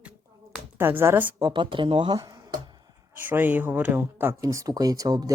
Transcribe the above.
Так, зараз, опа, тринога. Що я їй говорив? Так, він стукається об.